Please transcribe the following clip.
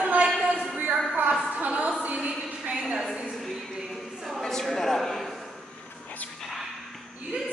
Like those rear cross tunnels, so you need to train those. He's weaving. So I screwed that up. I screwed that up. You didn't.